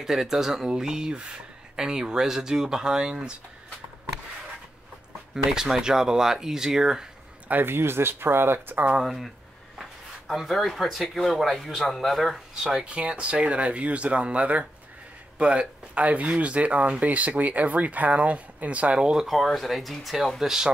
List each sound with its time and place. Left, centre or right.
0.0 s speech: centre
5.3 s speech: centre
7.6 s speech: right
9.0 s a man's voice: centre
12.8 s speech: right
18.9 s speech: centre
19.2 s a man's voice: centre